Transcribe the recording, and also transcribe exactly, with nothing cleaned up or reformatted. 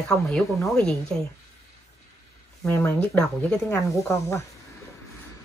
Không hiểu con nói cái gì vậy. Mẹ mà nhức đầu với cái tiếng Anh của con quá.